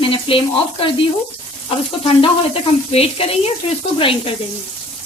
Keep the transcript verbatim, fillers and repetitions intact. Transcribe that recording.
मैंने flame of कर दी हूँ। अब इसको ठंडा होने तक हम वेट करेंगे, फिर इसको ग्राइंड कर देंगे।